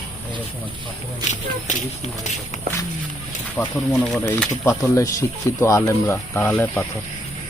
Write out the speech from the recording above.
এরকম পাথর, খুবই সুন্দর পাথর। মনে করে এইসব পাথর লাই শিক্ষিত আলেমরা, তারা লেয় পাথর।